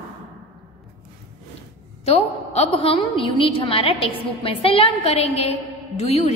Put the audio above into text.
तो अब हम यूनिट हमारा टेक्स्ट बुक में से लर्न करेंगे। Do you